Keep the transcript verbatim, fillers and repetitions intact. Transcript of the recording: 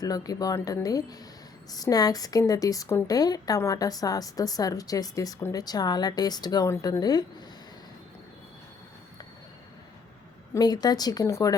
లోకి బాగుంటుంది. స్నాక్స్ కింద తీసుకుంటే టమాటా సాస్తో సర్వ్ చేసి తీసుకుంటే చాలా టేస్ట్గా ఉంటుంది. మిగతా చికెన్ కూడా.